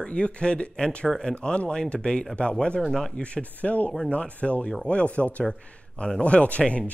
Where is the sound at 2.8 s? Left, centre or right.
Centre.